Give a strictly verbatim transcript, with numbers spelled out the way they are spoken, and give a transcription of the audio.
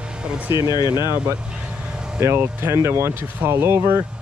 I don't see an area now, but they'll tend to want to fall over.